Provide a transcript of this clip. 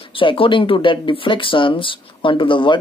So according to that deflections onto the